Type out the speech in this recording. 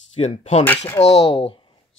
He's getting punished. Oh.